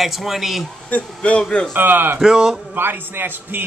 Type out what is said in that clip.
20. Bill Grizzle. Bill. Body Snatch P.